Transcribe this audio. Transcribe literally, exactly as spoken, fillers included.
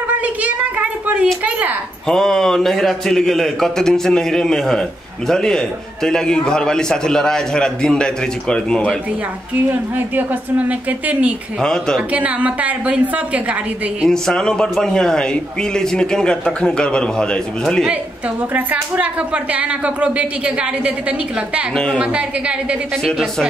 वाली के ना गाड़ी पड़ी है कैला? हाँ, नहिरा चलि गेलै, कते दिन से नहिरे में है, बुझलियै? ताहि लागि घरवाली साथे लड़ाई झगड़ा दिन राति रहै छै करैत मोबाइल पर। या केहन है, देख सुन में कते नीक है। हाँ तऽ। केना मतार बहिन सबके गाड़ी दै है। इंसानो बड़ बढ़िया है, ई पी लै छै ने कनिका तखने गड़बड़ भऽ जाइ छै, बुझलियै? है, तऽ ओकरा काबू राखऽ पड़तै। एना ककरो बेटी के गाड़ी देतै तऽ नीक लगतै? ककरो मतार के गाड़ी देतै तऽ नीक लगतै?